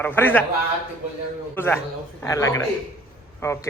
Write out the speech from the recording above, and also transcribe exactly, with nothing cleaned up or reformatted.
ફરી જા. જા. આ લાકડા. ઓકે.